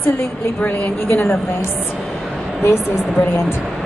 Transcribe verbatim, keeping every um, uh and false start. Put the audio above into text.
Absolutely brilliant. You're going to love this. This is the brilliant.